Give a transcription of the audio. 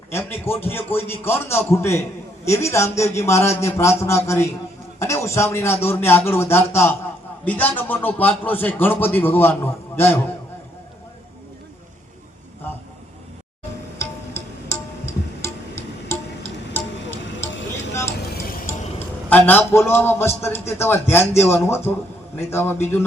એમની કોઠીએ કોઈ દી કણ ન ખૂટે એવી રામદેવજી મહારાજને પ્રાર્થના કરી અને ઉસામણીના દોરને આગળ વધારતા બીજા નંબરનો પાટલો છે ગણપતિ ભગવાનનો. જય હો. આ નામ બોલવામાં મસ્ત રીતે તમારે ધ્યાન દેવાનું હો થોડું, નહીં તો આમાં બીજું.